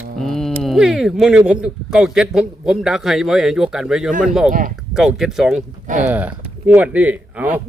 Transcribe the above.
อุ้ยมื้อนี้ผม97ผมดักให้ไว้ให้ยกกันไว้อยู่มันมาออก972 เออ งวดนี่เอา